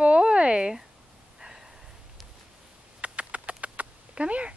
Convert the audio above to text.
Boy. Come here.